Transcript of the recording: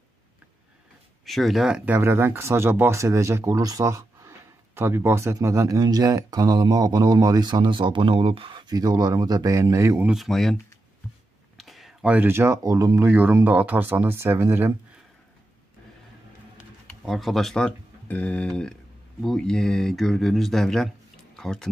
Şöyle devreden kısaca bahsedecek olursak, tabi bahsetmeden önce kanalıma abone olmadıysanız abone olup videolarımı da beğenmeyi unutmayın. Ayrıca olumlu yorum da atarsanız sevinirim. Arkadaşlar bu gördüğünüz devre kartın.